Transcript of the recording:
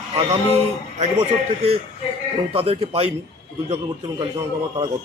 আগামী এক বছর থেকে তাদেরকে পাইনি, পুতুল চক্রবর্তী এবং কালীচরণ কুমার, তারা গত।